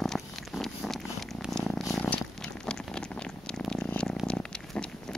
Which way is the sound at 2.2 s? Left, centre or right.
Centre.